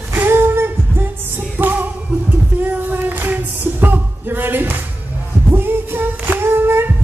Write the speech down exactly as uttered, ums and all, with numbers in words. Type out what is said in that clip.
Feel invincible. We can feel invincible. You ready? We can feel.